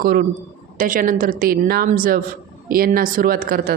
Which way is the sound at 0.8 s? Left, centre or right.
Right.